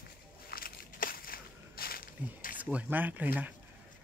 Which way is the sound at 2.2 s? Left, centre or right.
Right.